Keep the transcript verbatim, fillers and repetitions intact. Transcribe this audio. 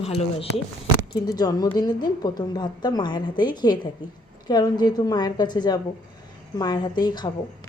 ভালোবাসি, কিন্তু জন্মদিনের দিন প্রথম ভাতটা মায়ের হাতেই খেয়ে থাকি, কারণ যেহেতু মায়ের কাছে যাব, মায়ের হাতেই খাবো।